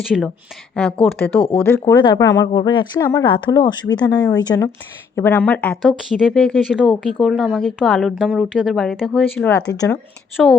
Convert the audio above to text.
ছিল করতে, তো ওদের করে তারপর আমার করবে। অ্যাকচুয়ালি আমার রাত হলেও অসুবিধা নয় ওই জন্য। এবার আমার এত খিদে পেয়ে গেছিলো, ও কী করলো, আমাকে একটু আলুর দম রুটি ওদের বাড়িতে হয়েছিল রাতের জন্য, সো।